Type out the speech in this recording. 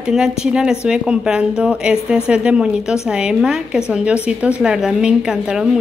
La tienda china le estuve comprando este set de moñitos a Emma, que son de ositos. La verdad me encantaron.